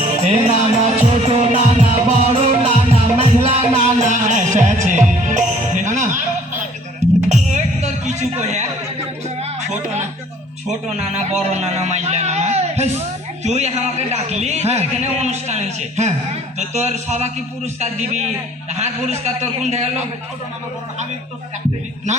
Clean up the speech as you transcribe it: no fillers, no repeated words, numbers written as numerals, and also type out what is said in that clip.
এ নানা, ছোট নানা, বড় নানা, মেঘলা নানা এসেছে। নানা। ওই তোর কিছু কহে, ছোট না, ছোট নানা, বড় নানা, মাইলা নানা। হেস। তুই আমাকে ডাকলি। হ্যাঁ। এখানে অনুষ্ঠান হয়েছে। হ্যাঁ। তো তোর সবাইকে পুরস্কার দিবি, হার পুরস্কার তোর কোনটা গেল? না।